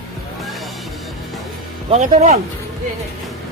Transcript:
Bang, itu, Bang.